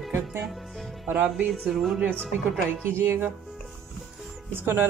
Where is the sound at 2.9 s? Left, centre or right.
Right.